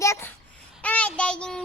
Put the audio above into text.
เด็ก ได้ยิง